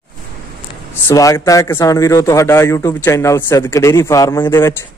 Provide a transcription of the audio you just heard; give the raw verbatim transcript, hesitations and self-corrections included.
سواگت ہے کسان ویرو تہاڈا YouTube channel Sidak dairy farming دے وچ۔